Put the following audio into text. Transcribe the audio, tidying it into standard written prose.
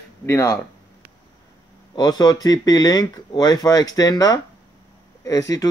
dinar. Also TP-Link Wi-Fi extender AC2.